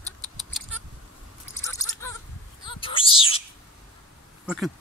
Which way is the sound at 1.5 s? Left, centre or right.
Centre.